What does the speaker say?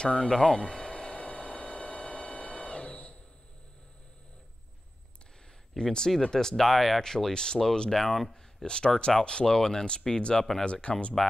Turn to home. You can see that this die actually slows down. It starts out slow and then speeds up, and as it comes back,